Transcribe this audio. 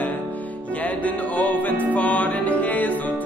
יעדן אָוונט פֿאַרן העזל.